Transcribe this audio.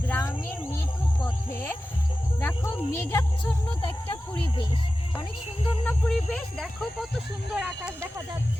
গ্রামের মেঠো পথে দেখো মেঘাচ্ছন্ন একটা পরিবেশ, অনেক সুন্দর না পরিবেশ? দেখো কত সুন্দর আকাশ দেখা যাচ্ছে।